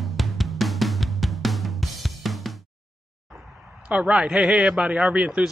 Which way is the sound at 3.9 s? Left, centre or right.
Centre.